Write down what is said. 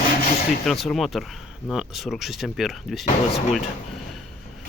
Тут стоїть трансформатор на 46 ампер, 220 вольт.